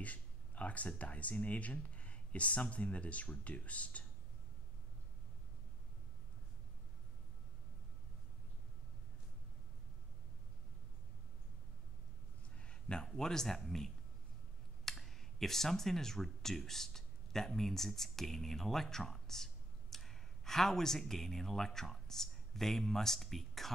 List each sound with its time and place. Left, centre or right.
0.0 s speech: left
12.5 s a sound: left
13.7 s speech: centre